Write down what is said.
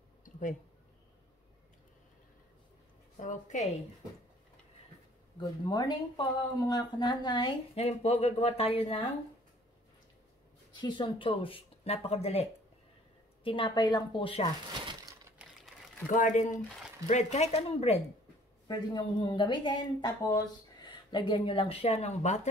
Okay. Okay. Good morning po, mga kananay. Ngayon po, gagawa tayo ng cheese on toast. Napakadali. Tinapay lang po siya. Garden bread. Kahit anong bread. Pwede niyong gamitin. Tapos, lagyan nyo lang siya ng butter.